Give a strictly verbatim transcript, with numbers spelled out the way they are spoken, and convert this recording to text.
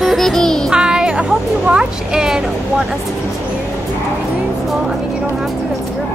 I hope you watch and want us to continue doing these. Well, I mean, you don't have to, that's your